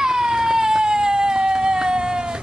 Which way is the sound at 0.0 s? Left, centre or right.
Right.